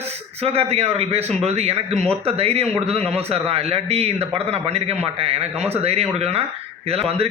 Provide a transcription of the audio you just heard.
சிவகார்த்திகேயன் அவர்கள் பேசும்போது எனக்கு மொத்த தைரியம் கொடுத்ததும் கமல் சார் தான். இல்லாட்டி இந்த படத்தை நான் பண்ணியிருக்க மாட்டேன். எனக்கு கமல் சார் தைரியம் கொடுக்கலன்னா இதெல்லாம் வந்திருக்க.